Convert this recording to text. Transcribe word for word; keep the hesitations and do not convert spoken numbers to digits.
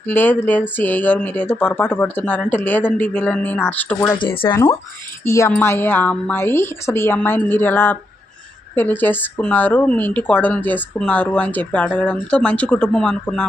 లేదు లేదు సిఐ గారు, మీరు ఏదో పొరపాటు పడుతున్నారంటే, లేదండి వీళ్ళని నేను అరెస్ట్ కూడా చేశాను, ఈ అమ్మాయి ఆ అమ్మాయి, అసలు ఈ అమ్మాయిని మీరు ఎలా పెళ్లి చేసుకున్నారు, మీ ఇంటి కోడలను చేసుకున్నారు అని చెప్పి అడగడంతో మంచి కుటుంబం అనుకున్నాం.